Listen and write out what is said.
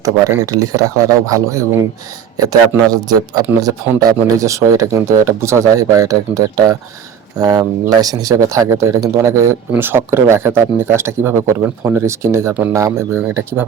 পারেন। এটা লিখে রাখাটাও ভালো এবং এতে আপনার যে ফোনটা আপনার নিজস্ব, এটা কিন্তু এটা বোঝা যায় বা এটা কিন্তু একটা লাইসেন্স হিসেবে থাকে। তো এটা কিন্তু অনেকে বিভিন্ন শখ করে রাখে। তো আপনি কাজটা কিভাবে করবেন, ফোনের স্ক্রিনে যে আপনার নাম এবং এটা কিভাবে।